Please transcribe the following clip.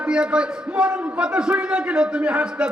দিয়া কয়, মরণ কথা শুনি না কেন তুমি হাসতে?